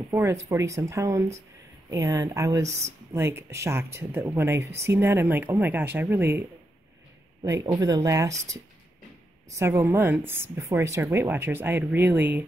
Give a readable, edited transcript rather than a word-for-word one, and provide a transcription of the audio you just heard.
It's 40 some pounds. And I was like shocked that when I seen that, I'm like, oh my gosh, I really, like over the last several months before I started WeightWatchers, I had really